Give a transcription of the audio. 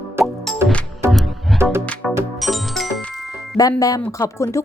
แบมแบมขอบคุณทุก